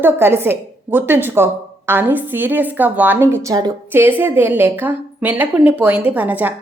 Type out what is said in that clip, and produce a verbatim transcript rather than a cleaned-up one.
కలిసే, గుర్తుంచుకో అని సీరియస్గా వార్నింగ్ ఇచ్చాడు. చేసేదేం లేక మిన్నకుండిపోయింది వనజ.